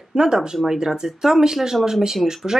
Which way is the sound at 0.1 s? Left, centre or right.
Right.